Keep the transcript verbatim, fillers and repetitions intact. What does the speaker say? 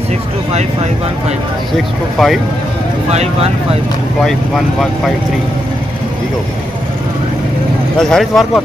Six two five five one five Six two five five one five five one one five three. ठीक हो गया। बस हर इतवार को।